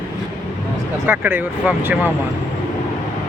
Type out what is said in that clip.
नमस्कार. काकडे उर्फ आमचे मामा.